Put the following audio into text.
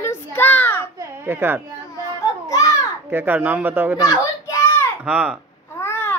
उसका। केकर? केकर नाम बताओगे तुम? राहुल के। हाँ। हाँ।